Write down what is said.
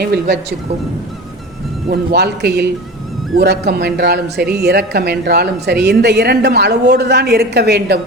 நினைவில் வச்சுக்கோ. உன் வாழ்க்கையில் உறக்கம் என்றாலும் சரி, இரக்கம் என்றாலும் சரி, இந்த இரண்டும் அளவோடு தான் இருக்க வேண்டும்.